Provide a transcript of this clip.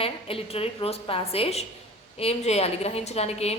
A literary prose passage. ఏం చేయాలి? గ్రహించడానికి ఏం